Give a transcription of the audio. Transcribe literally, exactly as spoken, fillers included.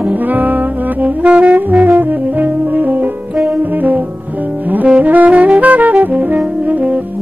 (no speech)